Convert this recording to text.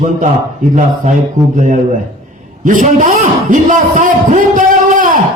यशवंता, इथला साहेब खूप दयाळू आहे. यशवंता, इथला साहेब खूप दयाळू आहे.